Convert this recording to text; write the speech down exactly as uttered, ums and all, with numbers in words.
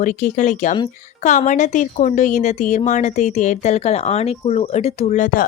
கோரிக்கைகளையும் கவனத்திற்கொண்டு இந்த தீர்மானத்தை தேர்தல்கள் ஆணைக்குழு எடுத்துள்ளது.